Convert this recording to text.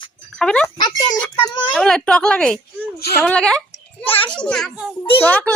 খাবি না? কেমন লাগে? টক লাগে? কেমন লাগে? টক।